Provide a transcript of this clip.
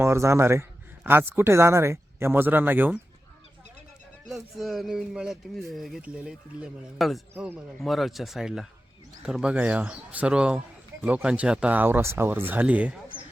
वर जाणार आहे. आज कुठे जाणार आहे या मजुरांना घेऊन? आपल्याच नवीन मळ्यात तुम्ही घेतलेलं आहे तिथल्या मळ्यात. हो, मळ्यात. मरळच्या साईडला. तर बघा, या सर्व लोकांची आता आवरासावर झाली आहे.